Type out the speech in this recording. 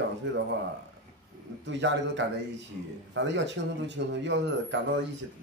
2岁的话，都压力都赶在一起，反正要轻松都轻松，要是赶到一起。